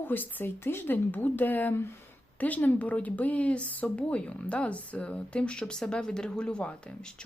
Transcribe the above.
Ось цей тиждень буде тижнем боротьби з собою, да, з тим, щоб себе відрегулювати.